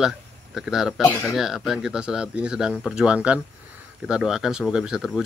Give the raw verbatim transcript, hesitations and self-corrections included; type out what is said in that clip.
Kita, kita harapkan makanya apa yang kita saat ini sedang perjuangkan, kita doakan semoga bisa terwujud.